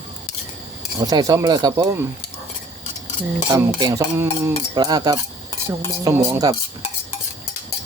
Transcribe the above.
เอาใส่ส้มเลยครับผม ตำแกงส้มปลากับ ส้มม่วงครับ